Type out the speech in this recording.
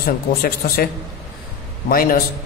Cos x થશે, minus.